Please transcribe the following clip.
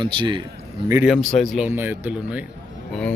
మంచి మీడియం సైజులో ఉన్న ఎద్దులు ఉన్నాయి.